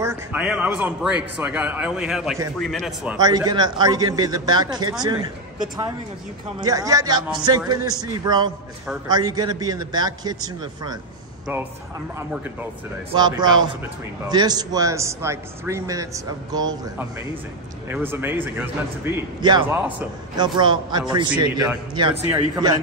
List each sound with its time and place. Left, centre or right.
0.0 s speech: centre
3.2 s a man's voice: centre
6.6 s a man's voice: centre
13.1 s a man's voice: centre